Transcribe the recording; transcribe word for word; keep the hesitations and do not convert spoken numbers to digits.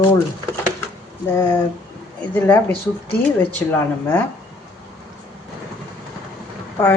Role இந்த இதில் அப்படி சுற்றி வச்சிடலாம் நம்ம.